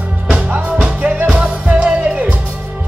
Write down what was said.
Aunque de más.